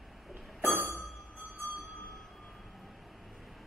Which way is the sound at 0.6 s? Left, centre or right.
Right.